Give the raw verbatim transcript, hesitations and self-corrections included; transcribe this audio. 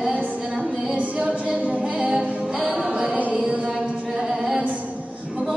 And I miss your ginger hair and the way you like to dress.